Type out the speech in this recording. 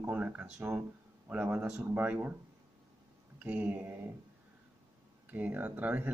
Con la canción o la banda Survivor, que a través de